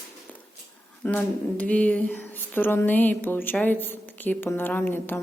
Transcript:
На дві сторони, і виходить такі панорамні там.